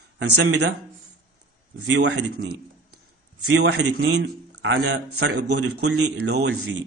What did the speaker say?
هنسمي ده V 1 2، V 1 2 على فرق الجهد الكلي اللي هو ال V.